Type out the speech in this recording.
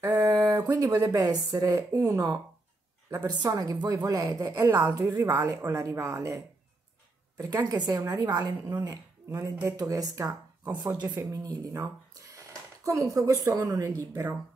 Quindi potrebbe essere uno la persona che voi volete e l'altro il rivale o la rivale, perché anche se è una rivale non è detto che esca con fogge femminili, no? Comunque quest'uomo non è libero.